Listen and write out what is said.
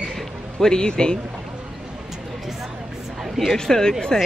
What do you think? I'm just so excited. You're so excited.